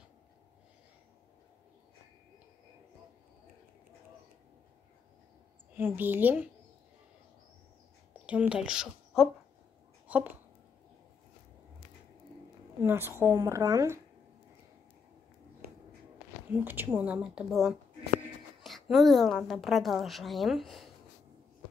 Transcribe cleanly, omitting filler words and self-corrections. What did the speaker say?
Убили. Идем дальше. Хоп. Хоп. У нас хоумран. Ну, к чему нам это было? Ну да ладно, продолжаем.